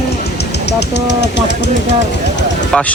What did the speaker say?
তা তো 500 লিটার।